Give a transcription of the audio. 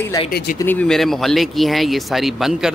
लाइटें जितनी भी मेरे मोहल्ले की हैं ये सारी बंद कर।